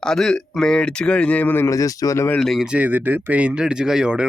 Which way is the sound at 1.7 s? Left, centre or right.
Left.